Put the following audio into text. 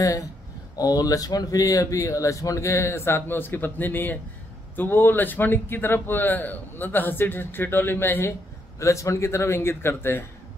और लक्ष्मण फिर अभी लक्ष्मण के साथ में उसकी पत्नी नहीं है, तो वो लक्ष्मण की तरफ मतलब हंसी ठिठोली में ही लक्ष्मण की तरफ इंगित करते हैं।